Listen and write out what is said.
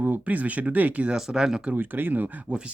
Прізвища людей, які зараз реально керують країною в офісі.